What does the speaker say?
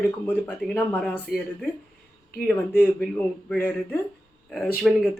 எடுக்கும்போது பார்த்திங்கன்னா மரம் அசையிறது, கீழே வந்து வில்வம் விழறது, சிவலிங்கத்தை.